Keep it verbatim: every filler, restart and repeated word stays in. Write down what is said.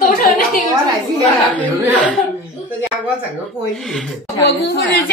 都成那个。我来去这家我整个过亿。我姑父是。